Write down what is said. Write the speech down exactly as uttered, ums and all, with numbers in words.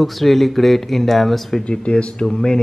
Looks really great in the Amazfit G T S two Mini.